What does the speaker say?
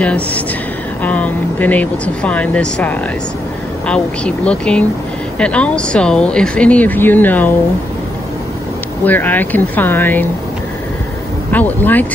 Just been able to find this size. I will keep looking. And also, if any of you know where I can find, I would like